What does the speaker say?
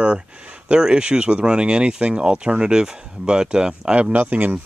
There are issues with running anything alternative, but I have nothing in